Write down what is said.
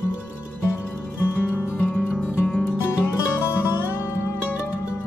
(no speech)